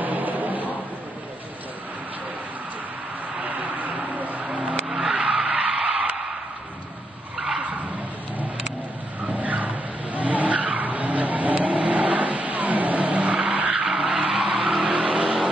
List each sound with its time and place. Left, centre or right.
0.0 s a sound: right
3.4 s vehicle: right
4.8 s vehicle: centre
5.1 s skidding: right
7.3 s vehicle: centre
9.3 s vehicle: right
13.8 s vehicle: centre